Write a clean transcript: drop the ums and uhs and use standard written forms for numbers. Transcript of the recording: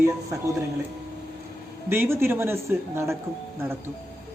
സഹോദരങ്ങളെ, ദൈവ തിരുമനസ് നടക്കും, നടത്തും.